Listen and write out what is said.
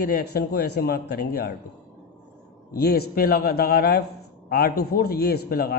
Reaction को ऐसे mark करेंगे R2, ये इस पे लगा रहा है R2 force, ये इस पे लगा।